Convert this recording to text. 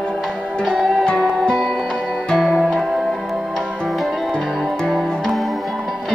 (no speech)